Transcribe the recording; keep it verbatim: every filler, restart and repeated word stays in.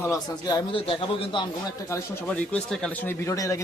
ভালো আছেন। আজকে আমি তো দেখাবো কিন্তু আনকমন একটা কালেকশন, সবার রিকোয়েস্টের কালেকশন। এই ভিডিওটা এর আগে।